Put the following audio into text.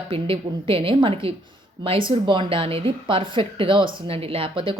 పిండి ఉంటేనే మనకి మైసూర్ బోండా అనేది పర్ఫెక్ట్గా వస్తుందండి. లేకపోతే.